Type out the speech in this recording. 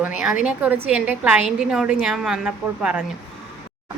അതിനെക്കുറിച്ച് എന്റെ ക്ലയൻറ്റിനോട് ഞാൻ വന്നപ്പോൾ പറഞ്ഞു.